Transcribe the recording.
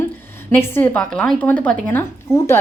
Next பார்க்கலாம். இப்போ வந்து பார்த்தீங்கன்னா கூட்டு.